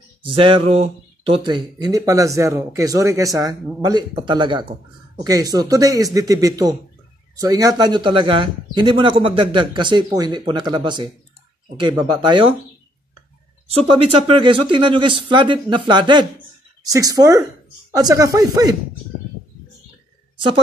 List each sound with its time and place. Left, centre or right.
0.2 s speech: right
13.7 s speech: right